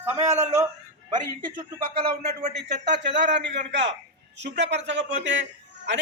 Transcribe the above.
సమయాలలో మరి ఇంటి చుట్టుపక్కల ఉన్నటువంటి చెత్త చెదారాన్ని కనుక శుభ్రపరచకపోతే.